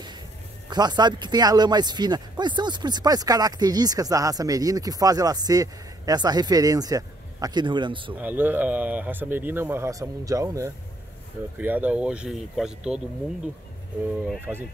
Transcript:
Só sabe que tem a lã mais fina. Quais são as principais características da raça merino que faz ela ser essa referência aqui no Rio Grande do Sul? A raça merina é uma raça mundial, né? Criada hoje em quase todo o mundo, fazem